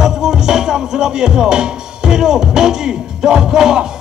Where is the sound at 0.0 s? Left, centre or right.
Right.